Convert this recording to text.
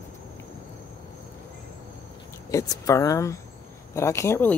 It's firm, but I can't really